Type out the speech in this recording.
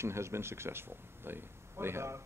Has been successful. They have.